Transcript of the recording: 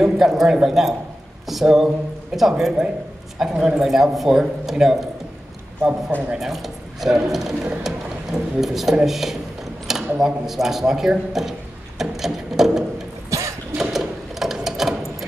Got to learn it right now. So it's all good, right? I can learn it right now before, you know, while performing right now. So let me just finish unlocking this last lock here.